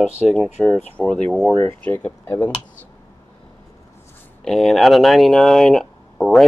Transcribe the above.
Signatures for the Warriors, Jacob Evans. And out of 99, Ray.